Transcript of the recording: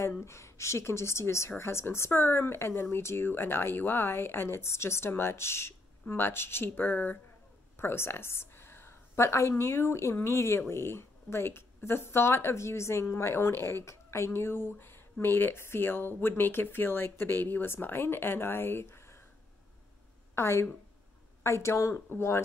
And she can just use her husband's sperm, and then we do an IUI, and it's just a much, much cheaper process. But I knew immediately, like, the thought of using my own egg, I knew would make it feel like the baby was mine, and I don't want